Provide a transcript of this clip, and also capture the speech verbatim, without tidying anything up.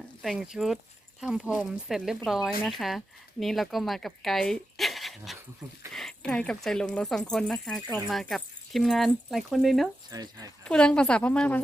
แต่งชุดทำผมเสร็จเรียบร้อยนะคะ นี่เราก็มากับไกด์ ไกด์กับใจหลงเราสองคนนะคะ ก็มากับทีมงานหลายคนเลยเนาะ ใช่ใช่ครับ พูดทั้งภาษาพม่าภา